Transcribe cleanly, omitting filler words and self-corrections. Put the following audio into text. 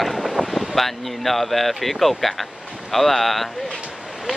Bạn nhìn về phía cầu cảng, đó là.